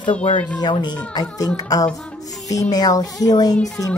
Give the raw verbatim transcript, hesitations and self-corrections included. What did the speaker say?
The word yoni, I think of female healing, female.